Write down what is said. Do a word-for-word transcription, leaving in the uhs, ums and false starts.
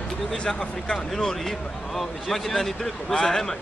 Wij zijn Afrikaan, hun horen hierbij. Oh, Maak je daar niet druk om, we zijn Hemite.